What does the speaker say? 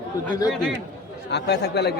দিলে। আঁকায় থাকবে লাগবে।